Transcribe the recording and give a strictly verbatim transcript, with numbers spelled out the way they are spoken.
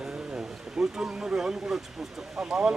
Post వాళ్ళు ఉన్నారు, వాళ్ళు కూడా వచ్చి పోస్తారు.